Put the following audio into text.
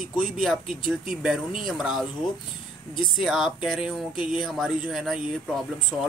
कोई भी आपकी जिल्दी बैरूनी अमराज हो जिससे आप कह रहे हो कि ये हमारी जो है ना ये प्रॉब्लम सॉल्व।